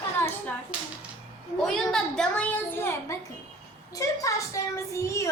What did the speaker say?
Arkadaşlar, oyunda dama yazıyor ya, bakın. Tüm taşlarımızı yiyor.